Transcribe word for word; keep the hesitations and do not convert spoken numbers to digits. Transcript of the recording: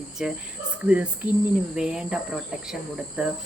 സ്കിന്നിന് വേണ്ട പ്രൊട്ടക്ഷൻ കൊടുത്ത്.